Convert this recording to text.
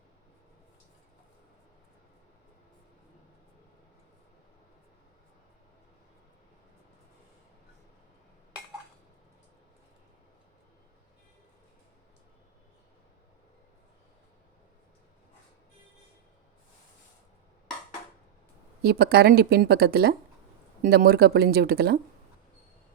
இப்போ கரண்டி பின்பக்கத்தில் இந்த முறுக்கை புழிஞ்சு விட்டுக்கலாம்.